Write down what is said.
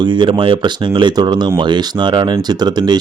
ആരോഗ്യകരമായ പ്രശ്നങ്ങളെ തുടർന്ന് മഹേഷ് നാരായണൻ ചിത്രത്തിന്റെ